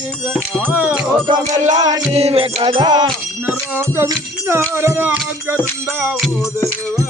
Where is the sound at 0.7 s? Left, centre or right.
Right.